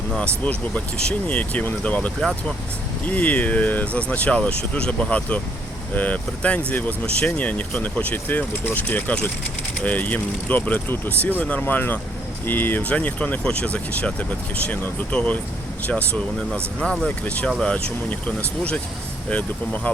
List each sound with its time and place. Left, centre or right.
0.2 s speech: centre